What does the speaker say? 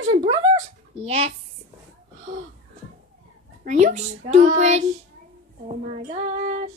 And brothers? Yes. Are you stupid? Oh my gosh.